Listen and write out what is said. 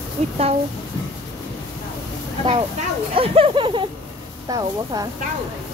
อุ้ยเต่า เต่า เต่า เต่าบ่คะ เต่า